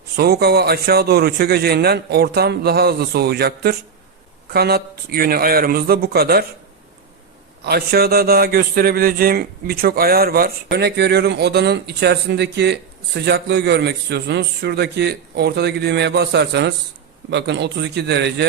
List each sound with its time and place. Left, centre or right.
0.2 s a man's voice: right
7.6 s a man's voice: right